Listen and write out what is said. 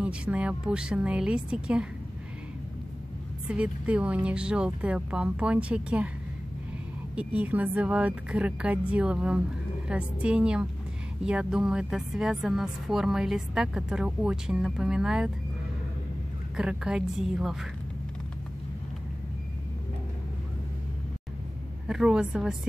Опушенные листики. Цветы у них желтые помпончики. И их называют крокодиловым растением. Я думаю, это связано с формой листа, которая очень напоминает крокодилов. Розово-сиреневые.